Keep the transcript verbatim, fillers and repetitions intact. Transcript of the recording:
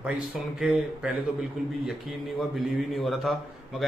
भाई सुन के पहले तो बिल्कुल भी यकीन नहीं हुआ, बिलीव ही नहीं हो रहा था, मगर।